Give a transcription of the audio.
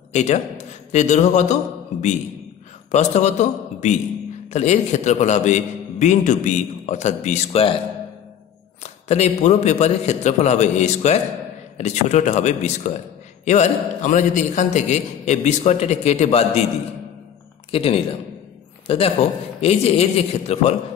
এইটা। তাহলে দৈর্ঘ্য কত? বি। প্রস্থ কত? বি। তাহলে এর ক্ষেত্রফল হবে B into B, অর্থাৎ বি স্কোয়ার। তাহলে এই পুরো পেপারের ক্ষেত্রফল হবে এ স্কোয়ার, এটি ছোটোটা হবে বি স্কোয়ার। এবার আমরা যদি এখান থেকে এই বি স্কোয়ারটা কেটে বাদ দিয়ে দিই, কেটে নিলাম, তো দেখো এই যে এর যে ক্ষেত্রফল।